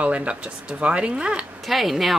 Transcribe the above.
I'll end up just dividing that. Okay, now